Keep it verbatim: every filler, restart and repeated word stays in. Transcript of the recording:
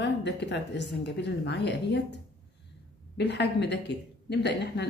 ده قطعه الزنجبيل اللي معايا اهيت بالحجم ده كده. نبدأ ان إحنا.